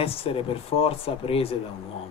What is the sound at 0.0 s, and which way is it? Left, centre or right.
Speech, left.